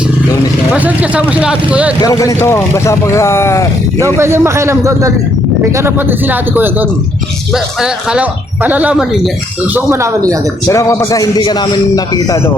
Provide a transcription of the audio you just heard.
Lunes na. Basta kasama sila ate kuya. Pero ganito, basta pag Hindi ako pwede makialam doon dahil may karapatan sila ate kuya doon. Malalaman din niya. Gusto ko malaman nila agad. Pero kapag hindi ka namin nakita doon,